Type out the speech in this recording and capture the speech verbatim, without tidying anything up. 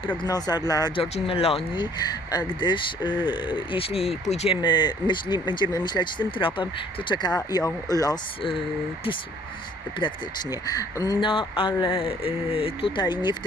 Prognoza dla Giorgii Meloni, gdyż jeśli pójdziemy, myśli, będziemy myśleć tym tropem, to czeka ją los PiSu praktycznie. No ale tutaj nie w tym.